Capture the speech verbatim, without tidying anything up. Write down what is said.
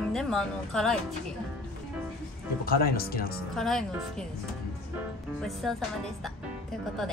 でもあの辛いチキン。やっぱ辛いの好きなんですね。辛いの好きです。ごちそうさまでした。ということで。